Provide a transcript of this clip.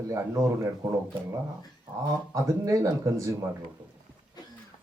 ಅಣ್ಣವರು ನಡ್ಕೊಂಡು ಹೋಗ್ತಾರಲ್ಲ, ಅದನ್ನೇ ನಾನು ಕನ್ಸ್ಯೂಮ್ ಮಾಡಿರೋದು.